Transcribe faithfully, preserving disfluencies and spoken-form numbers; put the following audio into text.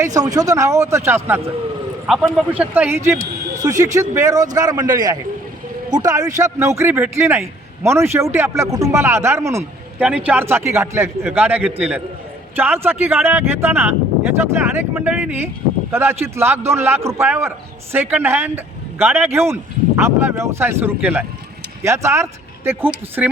काही संशोधन हवं होतं शासनाचं. आपण बघू शकता, ही जी सुशिक्षित बेरोजगार मंडळी आहे, कुठं आयुष्यात नोकरी भेटली नाही म्हणून शेवटी आपल्या कुटुंबाला आधार म्हणून त्यांनी चार चाकी घातल्या, गाड्या घेतलेल्या आहेत. चार चाकी गाड्या घेताना याच्यातल्या अनेक मंडळींनी कदाचित लाख दोन लाख रुपयावर सेकंड हँड गाड्या घेऊन आपला व्यवसाय सुरू केला आहे. याचा अर्थ ते खूप श्रीमंत.